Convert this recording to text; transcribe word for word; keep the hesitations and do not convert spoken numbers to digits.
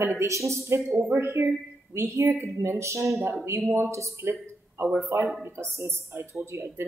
Validation split over here. We here could mention that we want to split our file because since I told you I didn't.